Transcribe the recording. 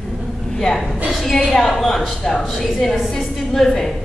Yeah, she ate out lunch though. She's in assisted living.